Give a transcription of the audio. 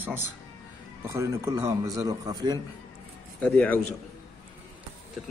Sens. الآخرين كلها مازالوا قافلين. هذه عوجه.